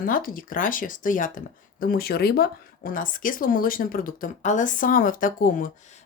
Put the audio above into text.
Вона тоді краще стоятиме, тому що риба у нас з кисломолочним продуктом, але саме в такому